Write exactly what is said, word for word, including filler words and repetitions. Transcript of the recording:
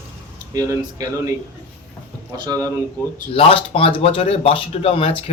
Lionel Scaloni অসাধারণ coach. Last পাঁচ বছরে বাষট্টিটা ম্যাচ।